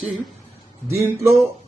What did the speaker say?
దీంట్లో.